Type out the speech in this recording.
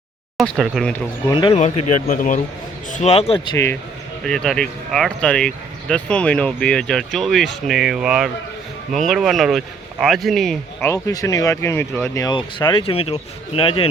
નમસ્કાર ખેડૂત મિત્રો, ગોંડલ માર્કેટ યાર્ડમાં તમારું સ્વાગત છે. આજે તારીખ 8 તારીખ, 10મો મહિનો 2024ને વાર મંગળવારના રોજ આજની આવક વિશેની વાત કરીએ મિત્રો, આજની આવક સારી છે મિત્રો અને આજે.